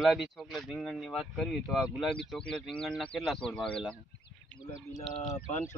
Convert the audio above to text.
ગુલાબી ચોકલેટ રીંગણની વાત કરવી તો આ ગુલાબી ચોકલેટ રીંગણના કેટલા છોડ વાવેલા છે? ગુલાબીના 500.